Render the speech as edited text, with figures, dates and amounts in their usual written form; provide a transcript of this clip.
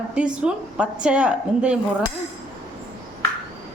Teaspoon பச்சையாக வெந்தயம் போடுறேன்.